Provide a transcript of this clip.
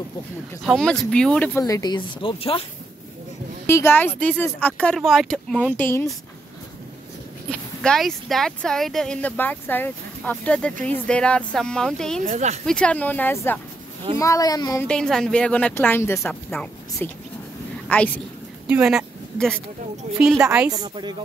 How much beautiful it is. See guys, this is Akkarwat Mountains. Guys, that side, in the back side, after the trees, there are some mountains which are known as the Himalayan mountains, and we are gonna climb this up now. See, I see. Do you wanna just feel the ice?